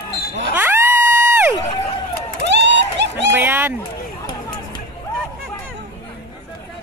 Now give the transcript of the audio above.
Ay! Ano ba yan?